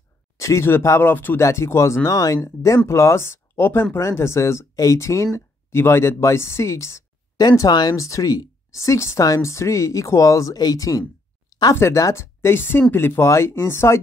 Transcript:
3 to the power of 2, that equals 9, then plus, open parenthesis, 18 divided by 6, then times 3. 6 times 3 equals 18. After that, they simplify inside.